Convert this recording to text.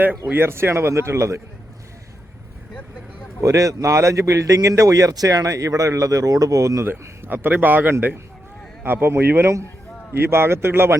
ഉയർച്ചയാണ് വന്നിട്ടുള്ളത്. ഒരു 4-5 ബിൽഡിങ്ങിന്റെ ഉയർച്ചയാണ് ഇവിടെ ഉള്ളത്, റോഡ് പോകുന്നത്. അത്രയും ഭാഗമുണ്ട്. അപ്പോൾ മുഴുവനും ഈ ഭാഗത്തുള്ള.